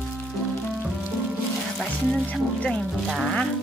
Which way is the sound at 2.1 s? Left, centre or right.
Centre.